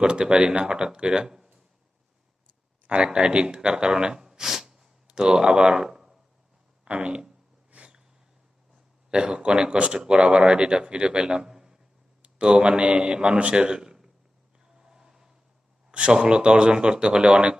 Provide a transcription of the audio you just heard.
করতে পারি না হঠাৎ করে আর একটা আইডি থাকার কারণে। তো আবার আমি যাই হোক অনেক কষ্টের পর আবার আইডিটা ফিরে পেলাম। তো মানে মানুষের সফলতা অর্জন করতে হলে অনেক।